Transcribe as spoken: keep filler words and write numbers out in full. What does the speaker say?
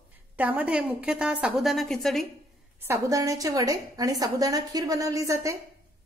त्यामध्ये मुख्यतः साबुदाणा खिचडी, साबुदाण्याचे वडे आणि साबुदाणा खीर बनवली जाते.